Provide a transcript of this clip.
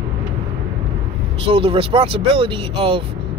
So the responsibility of